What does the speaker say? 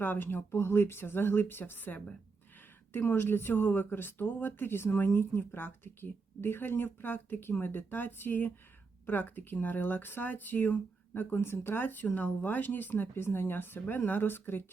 Справжнього, поглибся, заглибся в себе. Ти можеш для цього використовувати різноманітні практики, дихальні практики, медитації, практики на релаксацію, на концентрацію, на уважність, на пізнання себе, на розкриття.